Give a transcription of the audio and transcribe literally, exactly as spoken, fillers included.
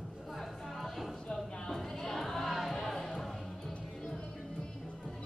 Go down.